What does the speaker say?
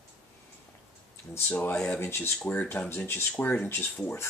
And so I have inches squared times inches squared, inches fourth.